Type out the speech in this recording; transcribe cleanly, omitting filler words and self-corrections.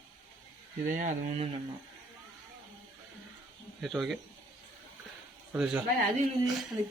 இதையும் அது ஒன்றும் சொன்னான். ரைட், ஓகே, வந்துருச்சா? அது என்னது? அந்த.